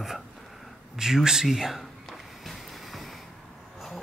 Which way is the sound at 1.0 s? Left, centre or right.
Centre.